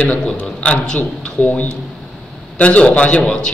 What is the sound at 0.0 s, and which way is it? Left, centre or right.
A man's voice, centre.